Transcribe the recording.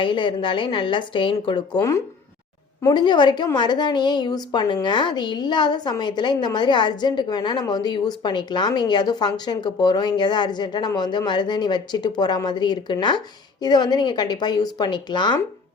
கையில் இருந்தாலே நல்லா ஸ்டெயின் கொடுக்கும். முடிஞ்ச வரைக்கும் மருதாணியே யூஸ் பண்ணுங்கள். அது இல்லாத சமயத்தில் இந்த மாதிரி அர்ஜென்ட்டுக்கு வேணால் நம்ம வந்து யூஸ் பண்ணிக்கலாம். எங்கேயாவது ஃபங்க்ஷனுக்கு போகிறோம், எங்கேயாவது அர்ஜென்ட்டாக நம்ம வந்து மருதாணி வச்சுட்டு போகிற மாதிரி இருக்குன்னா இதை வந்து நீங்கள் கண்டிப்பாக யூஸ் பண்ணிக்கலாம்.